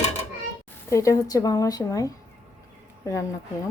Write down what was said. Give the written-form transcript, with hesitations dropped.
তো এটা হচ্ছে বাংলা সেমাই রান্না করলাম।